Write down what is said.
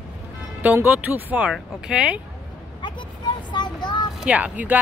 Don't go too far, okay? I can still stand up. Yeah, you got.